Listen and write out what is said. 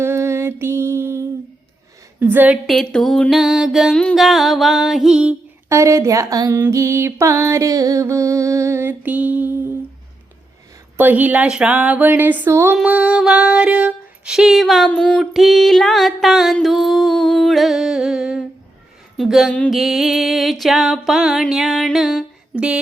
जटेतून गंगा वाही, अर्ध्या अंगी पार्वती. पहिला श्रावण सोमवार, शिवा मुठीला तांदूळ, गंगेच्या पाण्यान.